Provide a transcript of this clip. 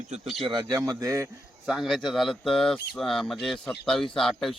इच्छितो की राज्यामध्ये सांगायचं झालं तर म्हणजे 27, 28.